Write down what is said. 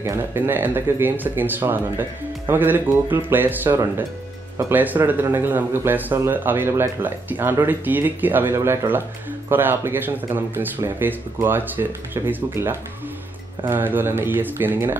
പിന്നെ എന്തൊക്കെയോ ഗെയിംസ് ഒക്കെ ഇൻസ്റ്റാൾ ആകുന്നുണ്ട്. നമുക്കിതിൽ Google play store ഉണ്ട്. അപ്പോൾ പ്ലേ സ്റ്റോർ എടുത്തിട്ടുണ്ടെങ്കിൽ നമുക്ക് പ്ലേ സ്റ്റോറിൽ അവൈലബിൾ ആയിട്ടുള്ള ആൻഡ്രോയിഡ് TVക്ക് അവൈലബിൾ ആയിട്ടുള്ള കുറേ ആപ്ലിക്കേഷൻസ് ഒക്കെ നമുക്ക് ഇൻസ്റ്റാൾ ചെയ്യാം. ഫേസ്ബുക്ക് വാച്ച്, പക്ഷേ ഫേസ്ബുക്ക് ഇല്ല. അതുപോലെ തന്നെ ESPN, ഇങ്ങനെ.